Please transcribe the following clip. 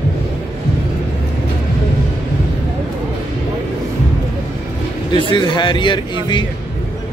This is Harrier EV.